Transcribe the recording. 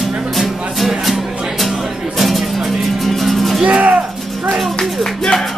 Yeah! Trail beer! Yeah!